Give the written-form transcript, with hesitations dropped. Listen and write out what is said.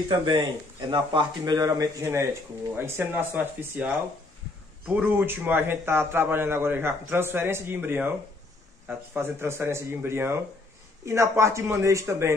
Também é na parte de melhoramento genético, a inseminação artificial. Por último, a gente está trabalhando agora já com transferência de embrião, tá fazendo transferência de embrião. E na parte de manejo também.